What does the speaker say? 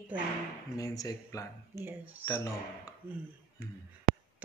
Plant. Means eggplant. Yes. Talong.